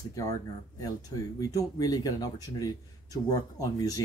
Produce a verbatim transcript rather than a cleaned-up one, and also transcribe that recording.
The Gardner L two. We don't really get an opportunity to work on museum.